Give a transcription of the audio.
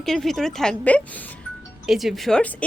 এর ভিতরে থাকবে। এই যে ভিউয়ার্স।